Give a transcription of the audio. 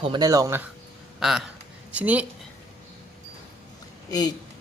ผมไม่ได้ลองนะ ทีนี้ อีก